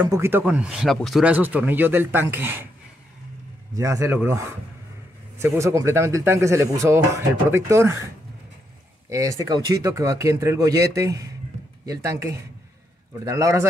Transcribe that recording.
Un poquito con la postura de esos tornillos del tanque. Ya se logró. Se puso completamente el tanque, se le puso el protector. Este cauchito que va aquí entre el gollete y el tanque. Por la brasa.